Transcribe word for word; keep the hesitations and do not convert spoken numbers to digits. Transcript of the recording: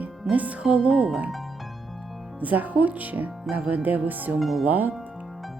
не схолола. Захоче, наведе в усьому лад.